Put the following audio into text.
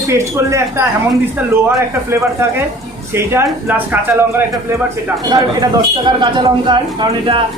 Paste করলে একটা হেমনদিস্তার লোহার একটা ফ্লেভার থাকে, সেইটার প্লাস কাঁচা লঙ্কার একটা ফ্লেভার, সেটা। এটা 10 টাকার কাঁচা লঙ্কার, কারণ এটা।